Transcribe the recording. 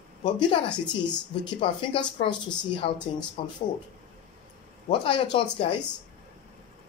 But be that as it is, we keep our fingers crossed to see how things unfold. What are your thoughts, guys?